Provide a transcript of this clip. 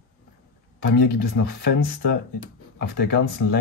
Bei mir gibt es noch Fenster auf der ganzen Länge.